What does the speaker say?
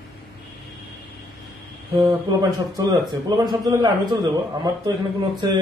পোলাপান সব চলে যাচ্ছে, পোলাপান সব চলে গেলে আমি চলে যাবো। আমার তো এখানে কোনো হচ্ছে।